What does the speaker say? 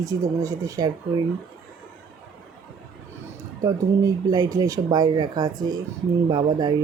তোমাদের সাথে শেয়ার করে নিই। ততক্ষণ এই লাইট সব বাইরে রাখা আছে, বাবা দাঁড়িয়ে।